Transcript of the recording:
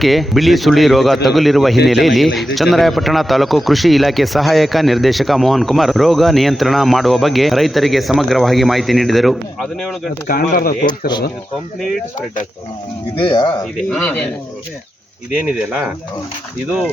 ಬಿಳಿ ಸುಳಿ ರೋಗ ತಗುಲಿರುವ ಹಿನ್ನೆಲೆಯಲ್ಲಿ ಚನ್ನರಾಯಪಟ್ಟಣ ತಾಲೂಕು ಕೃಷಿ ಇಲಾಖೆ ಸಹಾಯಕ ನಿರ್ದೇಶಕ ಮೋಹನ್ ಕುಮಾರ್ ರೋಗ ನಿಯಂತ್ರಣ ಮಾಡುವ ಬಗ್ಗೆ ರೈತರಿಗೆ ಸಮಗ್ರವಾಗಿ ಮಾಹಿತಿ ನೀಡಿದರು. 17 ಗಂಟೆ ಕಂಪ್ಲೀಟ್ ಸ್ಪ್ರೆಡ್ ಆಗ್ತದೆ. ಇದೆಯಾ? ಇದೆ. ಇದೇನಿದೆಯಲ್ಲ ಇದು.